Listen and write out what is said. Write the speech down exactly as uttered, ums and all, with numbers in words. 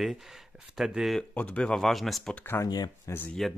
Wtedy odbywa ważne spotkanie z jednym.